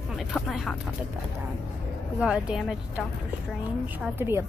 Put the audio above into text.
Let me put my Hot Topic back down. We got a damaged Doctor Strange. I have to be a